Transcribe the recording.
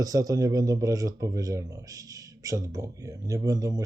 Za to nie będą brać odpowiedzialności przed Bogiem. Nie będą.